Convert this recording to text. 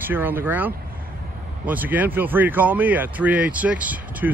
Here on the ground. Once again, feel free to call me at 386-2.